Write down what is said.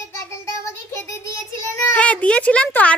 কাঁঠালটা আমাকে খেতে দিয়েছিলে না? হ্যাঁ দিয়েছিলাম তো।